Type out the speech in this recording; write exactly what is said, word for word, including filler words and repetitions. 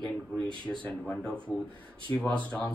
And gracious and wonderful. She was dancing.